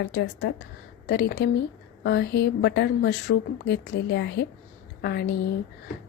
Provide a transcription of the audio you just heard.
असतात. तर इथे मी हे बटर मशरूम घेतलेले आहे आणि.